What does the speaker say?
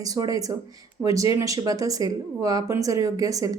सोडायचं व जे नशिबात असेल व आपण जर योग्य असेल.